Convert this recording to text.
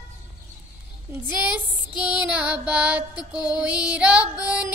जिसकी ना बात कोई रब।